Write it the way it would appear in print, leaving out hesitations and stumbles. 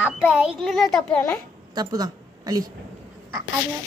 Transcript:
அப்ப இங்க தப்பு தானே? தப்பு தான். அழி.